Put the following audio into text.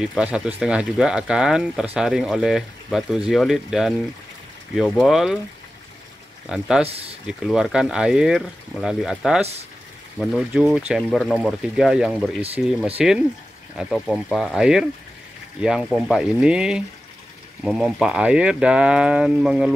Pipa 1,5 juga akan tersaring oleh batu zeolit dan biobol. Lantas dikeluarkan air melalui atas menuju chamber nomor 3 yang berisi mesin atau pompa air. Yang pompa ini memompa air dan